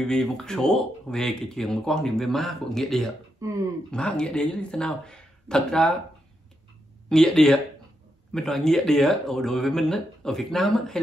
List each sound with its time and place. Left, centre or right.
0.0 s speech: centre
3.4 s speech: centre
3.9 s speech: centre
7.1 s speech: centre